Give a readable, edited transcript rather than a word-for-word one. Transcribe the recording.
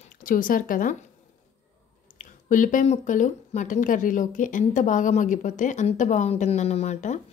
చూసారు కదా, ఉల్లిపాయ ముక్కలు మటన్ కర్రీలోకి ఎంత బాగా మగ్గిపోతే అంత బాగుంటుందన్నమాట.